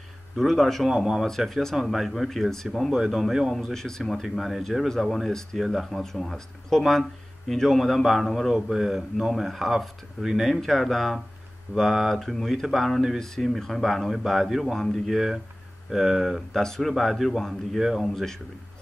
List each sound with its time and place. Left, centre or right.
0.4 s a man's voice: centre
3.5 s a man's voice: centre
16.5 s a man's voice: centre